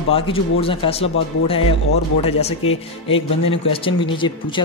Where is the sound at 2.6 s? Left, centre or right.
Left.